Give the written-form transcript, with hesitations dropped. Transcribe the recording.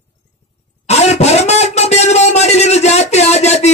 ಆದ್ರೆ ಪರಮಾತ್ಮ ಭೇದ ಭಾವ ಮಾಡಿಲ್ಲ, ಇದು ಜಾತಿ ಆ ಜಾತಿ.